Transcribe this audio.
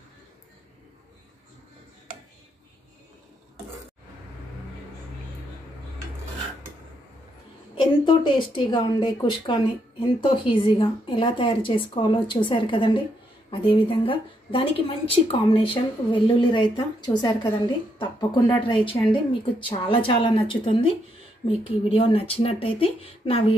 ఎంతో టేస్టీగా ఉండే కుష్కాని ఎంతో ఈజీగా ఎలా తయారు చేసుకోవాలో చూశారు కదండి. అదేవిధంగా దానికి మంచి కాంబినేషన్ వెల్లుల్లి రైతా చూశారు కదండి. తప్పకుండా ట్రై చేయండి, మీకు చాలా చాలా నచ్చుతుంది. మీకు ఈ వీడియో నచ్చినట్టయితే నా